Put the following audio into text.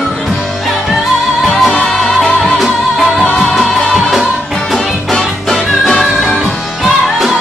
Better. We can do better.